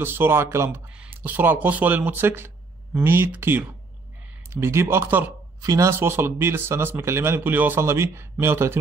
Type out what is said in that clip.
السرعة، الكلام ده. السرعة القصوى للموتوسيكل 100 كيلو، بيجيب أكتر. في ناس وصلت بيه، لسه ناس مكلماني بتقول لي وصلنا بيه 130.